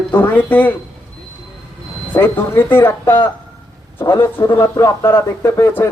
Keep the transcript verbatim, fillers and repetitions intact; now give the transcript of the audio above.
দুর্নীতি, সেই দুর্নীতির একটা ঝলক শুধুমাত্র আপনারা দেখতে পেয়েছেন।